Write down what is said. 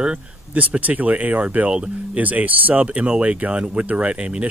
This particular AR build is a sub-MOA gun with the right ammunition.